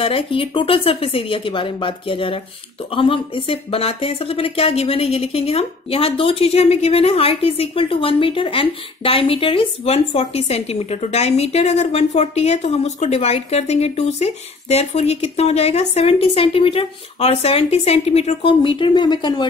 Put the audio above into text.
रहा है कि ये total surface area के बारे में बात किया जा रहा है। तो हम इसे बनाते हैं। सबसे पहले क्या गिवन है ये लिखेंगे हम। यहाँ दो चीजें हमें गिवन है, height is equal to 1 metre and diameter is 140 centimetre. तो डायमीटर अगर 140 है तो हम उसको डिवाइड कर देंगे 2 से, देयरफॉर ये कितना हो जाएगा 70 सेंटीमीटर। और 70 सेंटीमीटर को मीटर में हमें कन्वर्ट